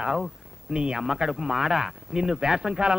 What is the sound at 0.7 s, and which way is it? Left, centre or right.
Speech, centre.